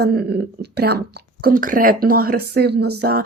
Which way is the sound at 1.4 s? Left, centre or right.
Right.